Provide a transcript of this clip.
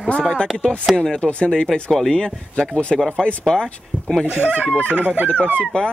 Você vai estar aqui torcendo, né? Torcendo aí pra escolinha, já que você agora faz parte. Como a gente disse aqui, você não vai poder participar.